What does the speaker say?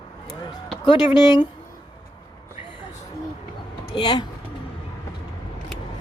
Good evening. Yeah.